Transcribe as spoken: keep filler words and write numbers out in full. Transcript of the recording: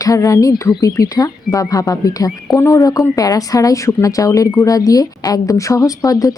পিঠার রানী ধুপি পিঠা বা ভাপা পিঠা। কোনো রকম প্যারা ছাড়াই শুকনা চাউলের গুঁড়া দিয়ে একদম সহজ পদ্ধতি।